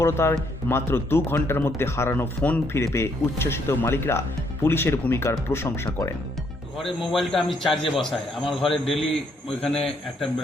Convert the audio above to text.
তৎপরতায় মাত্র 2 ঘন্টার মধ্যে হারানো ফোন ফিরে পেয়ে উচ্ছ্বসিত মালিকরা পুলিশের ভূমিকার প্রশংসা করেন। ঘরে মোবাইলটা আমি চার্জে বসাই। আমার ঘরে ডেলি ওইখানে একটা।